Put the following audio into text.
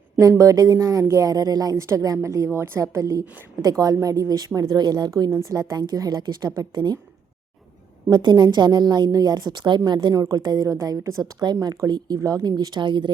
ನನ್ನ ಬರ್ಡೇ ದಿನ ನನಗೆ ಯಾರ್ಯಾರೆಲ್ಲ ಇನ್ಸ್ಟಾಗ್ರಾಮಲ್ಲಿ, ವಾಟ್ಸಪ್ಪಲ್ಲಿ ಮತ್ತು ಕಾಲ್ ಮಾಡಿ ವಿಶ್ ಮಾಡಿದ್ರು, ಎಲ್ಲರಿಗೂ ಇನ್ನೊಂದು ಸಲ thank you ಹೇಳೋಕ್ಕೆ ಇಷ್ಟಪಡ್ತೀನಿ. ಮತ್ತು ನನ್ನ ಚಾನಲ್ನ ಇನ್ನೂ ಯಾರು ಸಬ್ಸ್ಕ್ರೈಬ್ ಮಾಡದೆ ನೋಡ್ಕೊಳ್ತಾ ಇದ್ದೀರೋ, ದಯವಿಟ್ಟು ಸಬ್ಸ್ಕ್ರೈಬ್ ಮಾಡ್ಕೊಳ್ಳಿ. ಈ ವ್ಲಾಗ್ ನಿಮ್ಗೆ ಇಷ್ಟ ಆಗಿದ್ರೆ.